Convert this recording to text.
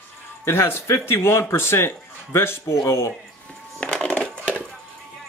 It has 51% vegetable oil.